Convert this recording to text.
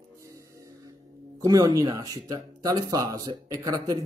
Come ogni nascita, tale fase è caratterizzata.